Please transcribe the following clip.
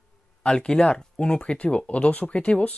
Alquilar un objetivo o dos objetivos.